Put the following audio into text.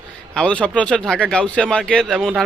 আমাদের শপটা হচ্ছে ঢাকা গাউসিয়া মার্কেট এবং।